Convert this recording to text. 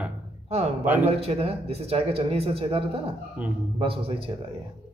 हाँ, बारीक बारीक छेदा है, जैसे चाय का चलनी से छेदा रहता है ना, बस वैसा ही छेदा है ये।